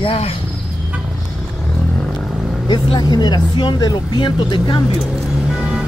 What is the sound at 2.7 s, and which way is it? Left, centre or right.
Speech, left.